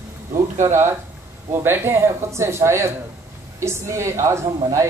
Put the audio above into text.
रूठ कर आज वो बैठे हैं खुद से शायद, इसलिए आज हम मनाए।